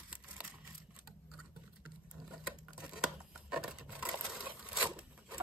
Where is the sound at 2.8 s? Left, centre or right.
Centre.